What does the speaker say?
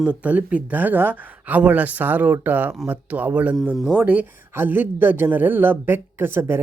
ತಲುಪಿದ್ದಾಗ ಅವಳ ಸಾರೋಟ ಮತ್ತು ಅವಳನ್ನು ನೋಡಿ ಅಲ್ಲಿದ್ದ ಜನರೆಲ್ಲ ಬೆಕ್ಕಸ.